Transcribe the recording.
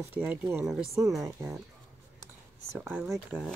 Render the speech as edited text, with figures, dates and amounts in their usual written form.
Nifty idea. Never seen that yet. So I like that.